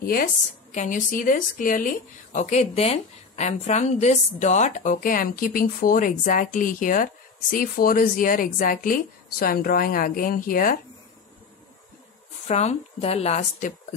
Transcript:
Yes, can you see this clearly? Okay, then I'm from this dot, okay, I'm keeping 4 exactly here. See, 4 is here exactly. So I'm drawing again here from the last tip.